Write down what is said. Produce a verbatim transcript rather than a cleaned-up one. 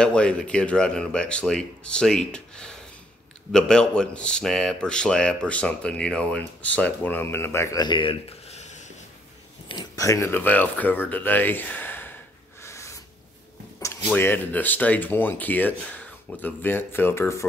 That way the kids riding in the back seat, the belt wouldn't snap or slap or something, you know, and slap one of them in the back of the head. Painted the valve cover today. We added the stage one kit with a vent filter for